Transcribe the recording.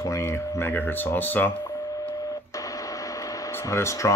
20 megahertz also. It's not as strong.